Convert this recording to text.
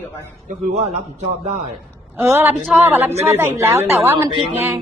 ก็คือว่ารับผิดชอบได้ เออรับผิดชอบอะรับผิดชอบได้อยู่แล้ว แต่ว่ามันผิดไง